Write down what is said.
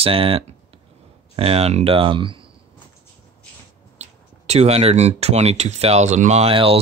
And 222,000 miles.